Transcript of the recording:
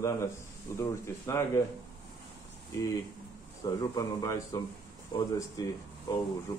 Danas udružiti snage i sa županom Bajsom odvesti ovu.